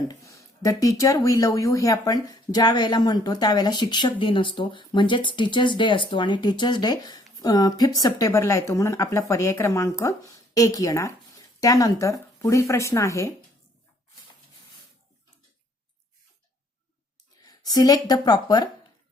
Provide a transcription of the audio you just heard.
The teacher we love you हे आपण ज्या वेळेला म्हणतो त्यावेळेला शिक्षक दिन असतो, म्हणजेच टीचर्स डे असतो आणि टीचर्स डे 5 सप्टेंबरला येतो, म्हणून आपला पर्याय क्रमांक 1 येणार. त्यानंतर पुढील प्रश्न आहे, Select the proper.